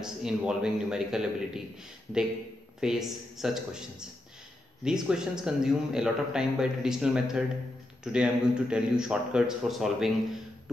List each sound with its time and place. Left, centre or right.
0.0 s a man's voice: centre
2.8 s a man's voice: centre